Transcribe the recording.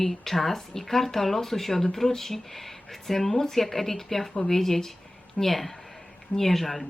Czas i karta losu się odwróci, chcę móc jak Edith Piaf powiedzieć: nie, nie żal.